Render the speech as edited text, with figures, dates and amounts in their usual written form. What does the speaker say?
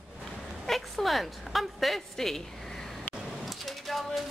Excellent. I'm thirsty. $2.